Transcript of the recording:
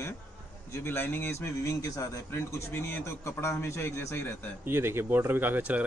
जो भी लाइनिंग है इसमें वीविंग के साथ है, प्रिंट कुछ भी नहीं है, तो कपड़ा हमेशा एक जैसा ही रहता है। ये देखिए बॉर्डर भी काफ़ी अच्छा लग रहा है।